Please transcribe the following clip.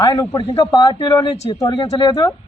ఆయన ఇప్పుడు ఇంకా పార్టీలో నుంచి తొలగించలేదు.